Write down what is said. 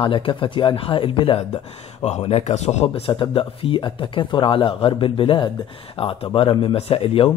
على كافة أنحاء البلاد، وهناك سحب ستبدأ في التكاثر على غرب البلاد اعتبارا من مساء اليوم.